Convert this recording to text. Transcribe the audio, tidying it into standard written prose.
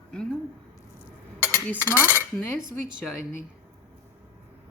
Ну, і смак незвичайний.